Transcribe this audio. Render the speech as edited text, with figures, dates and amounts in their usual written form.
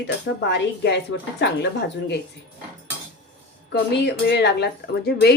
असं बारीक गॅसवरती चांगलं भाजून घ्यायचं. कमी वेळ लागला म्हणजे वेळ.